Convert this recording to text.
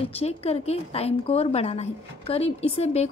Check करके time को और बढ़ाना है। करीब इसे बेक।